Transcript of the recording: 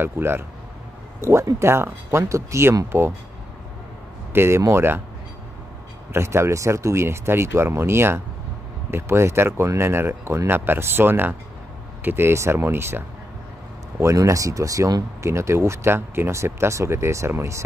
Calcular. ¿Cuánto tiempo te demora restablecer tu bienestar y tu armonía después de estar con una persona que te desarmoniza? O en una situación que no te gusta, que no aceptás o que te desarmoniza.